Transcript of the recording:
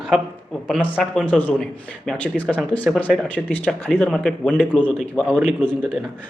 हा 50-60 पॉईंटचा झोन आहे. मी 830 का सांगतो? सेफर साईड 830च्या खाली जर market one day close होते किंवा आवरली क्लोजिंग देते ना.